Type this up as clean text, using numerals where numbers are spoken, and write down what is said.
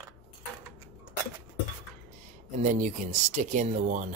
And then you can stick in the one.